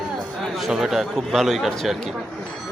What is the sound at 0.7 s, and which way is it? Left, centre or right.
A man's voice, centre.